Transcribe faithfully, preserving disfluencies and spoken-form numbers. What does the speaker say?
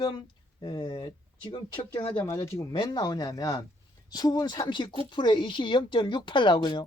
에, 지금 측정하자마자 지금 몇 나오냐면 수분 삼십구 퍼센트에 이씨 영 점 육팔 나오거든요.